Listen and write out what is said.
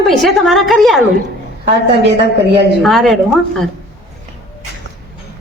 પૈસા તમારા કરી આલું. હા, તમે બે દામ કરી આલજો. હા, રેડો. હા હા.